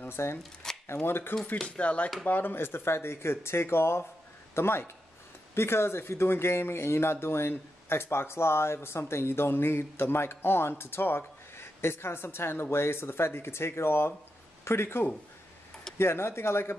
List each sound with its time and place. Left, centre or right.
0.0 s speech: left
0.6 s shuffling cards: centre
1.0 s speech: left
1.8 s speech: left
2.2 s speech: left